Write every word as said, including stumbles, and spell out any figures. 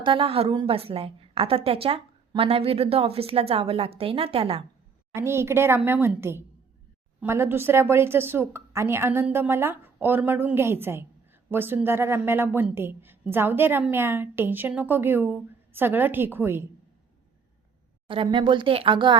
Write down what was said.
स्वतःला हरवून बसलाय. आता त्याच्या मनाविरुद्ध ऑफिसला जावं लागतंय ना त्याला. आणि इकडे रम्या म्हणते, मला दुसऱ्या बळीचं सुख आणि आनंद मला ओरमडून घ्यायचा आहे. वसुंधरा रम्याला म्हणते, जाऊ दे रम्या, टेन्शन नको घेऊ, सगळं ठीक होईल. रम्या बोलते, अगं.